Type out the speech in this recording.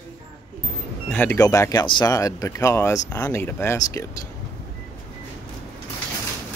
I had to go back outside because I need a basket.